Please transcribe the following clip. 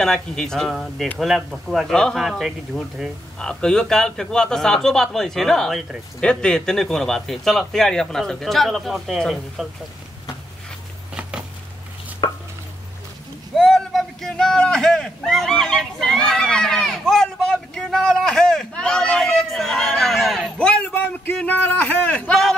केना की होइ छै। हां देखो ला भकुआ के साच है कि झूठ है। आ कहियो काल फेकुआ तऽ साचो बात बजै छै ना। हेते हेते नहि कोनो बात है। चल तैयारी अपना सबके। चल अपना तैयारी चल चल। बोल बम के नारा है, बाबा एक सहारा है। बोल बम के नारा है, बाबा एक सहारा है। बोल बम के नारा है, बाबा।